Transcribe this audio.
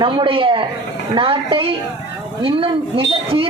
நம்முடைய நாட்டை இன்னும் மிகச் சீர்.